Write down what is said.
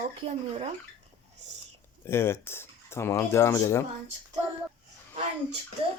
Okuyamıyorum. Evet. Tamam, devam edelim. Puan çıktı. Aynı çıktı.